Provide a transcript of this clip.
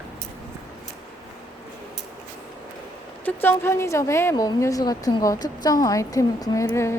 특정 편의점에 뭐 음료수 같은 거 특정 아이템을 구매를